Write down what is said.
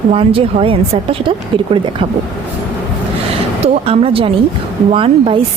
One যে হয় অ্যান্সারটা, সেটা বের করে দেখাবো। তো আমরা জানি 1 বাই